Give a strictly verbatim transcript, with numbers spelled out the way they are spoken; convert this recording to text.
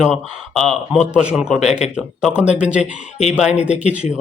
মত পোষণ করবে এক একজন। তখন দেখবেন যে এই বাহিনীতে কিছুই।